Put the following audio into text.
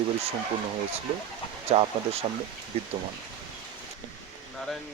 বাড়ি সম্পূর্ণ হয়েছিল, যা আপনাদের সামনে বিদ্যমান। নারায়ণ।